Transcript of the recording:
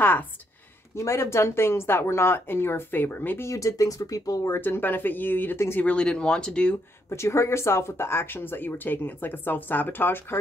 Past. You might have done things that were not in your favor. Maybe you did things for people where it didn't benefit you. You did things you really didn't want to do, but you hurt yourself with the actions that you were taking. It's like a self-sabotage card.